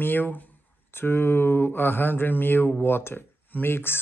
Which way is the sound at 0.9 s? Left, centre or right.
Left.